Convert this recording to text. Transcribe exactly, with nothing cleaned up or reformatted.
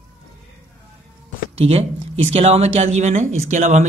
ठीक है। इसके अलावा हमें क्या गिवन है, इसके अलावा हमें।